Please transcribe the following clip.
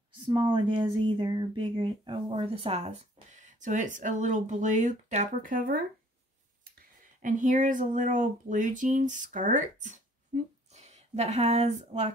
small it is either, bigger or the size. So it's a little blue diaper cover. And here is a little blue jean skirt that has like